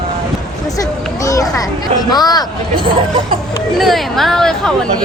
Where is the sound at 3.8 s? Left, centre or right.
Centre.